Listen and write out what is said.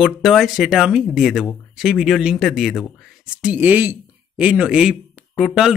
করতে হয় সেটা আমি দিয়ে দেবো, সেই ভিডিওর লিঙ্কটা দিয়ে দেবো। এই টোটাল।